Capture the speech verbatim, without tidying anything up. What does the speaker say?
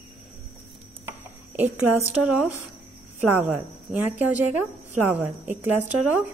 A cluster of flower, यहाँ क्या हो जाएगा? Flower. A cluster of.